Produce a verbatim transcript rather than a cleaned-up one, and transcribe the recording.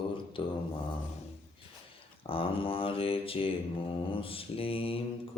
তোমায়, আমারে যে মুসলিম।